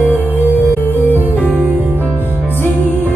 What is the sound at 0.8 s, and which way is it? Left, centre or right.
Music, left.